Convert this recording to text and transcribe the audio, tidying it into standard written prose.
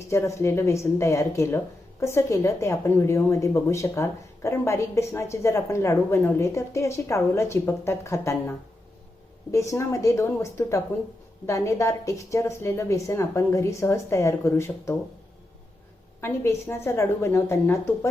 Texture असलेलं बेसन तयार केलं. कसं केलं ते आपण व्हिडिओमध्ये बघू शकाल, कारण बारीक बेसनाचे जर आपण लाडू बनवले तर ते असे टाळूला चिपकतात खाताना. बेसनामध्ये दोन वस्तू टाकून दाणेदार टेक्स्चर असलेलं बेसन आपण घरी सहज तयार करू शकतो. आणि बेसनाचा लाडू बनवताना तुपात.